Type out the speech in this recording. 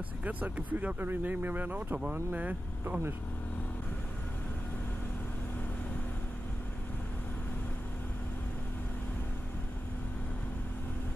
Die ganze Zeit Gefühl gehabt, irgendwie neben mir wäre eine Autobahn. Nee, doch nicht.